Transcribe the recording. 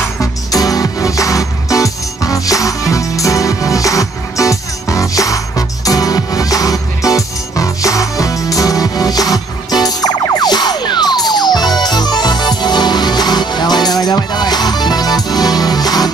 Давай, давай, давай, давай.